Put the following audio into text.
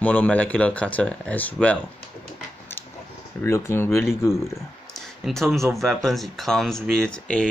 Monomolecular Cutter as well. Looking really good. In terms of weapons, it comes with a